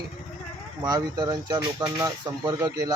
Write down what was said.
महावितरणच्या लोकांना संपर्क केला.